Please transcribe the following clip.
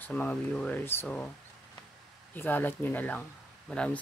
Sa mga viewers. So, ikalat nyo na lang. Maraming